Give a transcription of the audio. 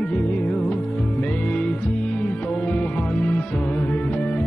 耀，未知道恨誰。